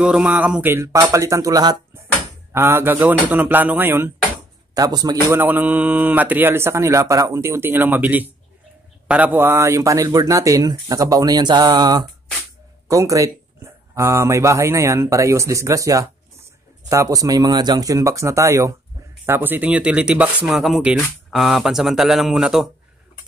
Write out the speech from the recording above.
Siguro mga kamungkil, papalitan to lahat. Gagawan ko to ng plano ngayon. Tapos mag-iwan ako ng material sa kanila para unti-unti nilang mabili. Para po yung panel board natin, nakabaon na yan sa concrete. May bahay na yan para iwas disgrasya. Tapos may mga junction box na tayo. Tapos itong utility box mga kamungkil, pansamantala lang muna to.